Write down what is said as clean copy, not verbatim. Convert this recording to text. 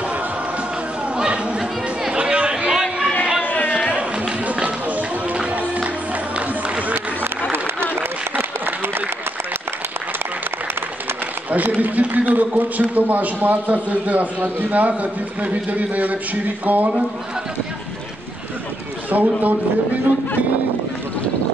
Takže disciplínu dokončil Tomáš Máca z SDA Slatina, zatím jsme viděli nejlepší výkon. Jsou to 2 minuty.